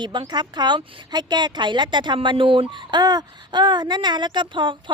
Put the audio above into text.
บังคับเขาให้แก้ไขรัฐธรรมนูญ เออ นั่นนะแล้วก็พอ